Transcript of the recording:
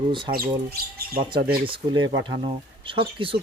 ছাগল, বাচ্চাদের স্কুলে পাঠানো, সব কিছু।